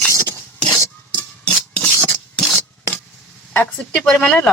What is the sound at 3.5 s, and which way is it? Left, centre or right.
Speech, left.